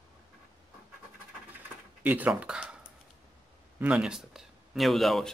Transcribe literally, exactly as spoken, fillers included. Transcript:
I trąbka. No niestety, nie udało się.